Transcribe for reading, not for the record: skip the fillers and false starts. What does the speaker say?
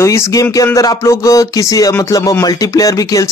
तो इस गेम के अंदर आप लोग किसी मतलब मल्टीप्लेयर भी खेल।